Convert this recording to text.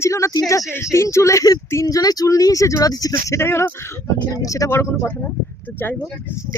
ছিল না, তিনটা তিন চুলে তিনজনের চুল নিয়ে এসে জোড়া দিচ্ছিল, সেটাই হলো, সেটা বড় কোনো কথা না। তো যাই হোক।